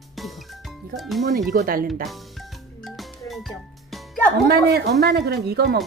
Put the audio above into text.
이거 이모는 이거 달랜다. 그러죠. 엄마는 그럼 이거 먹어.